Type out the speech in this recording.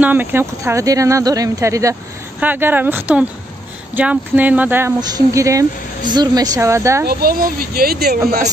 Намекунем, тақдира надорем итарида. Ха, агар ами хутон ҷамъ кунен, ма дая мошин гирем, зур мешавада. Бобо, мо видеои девона.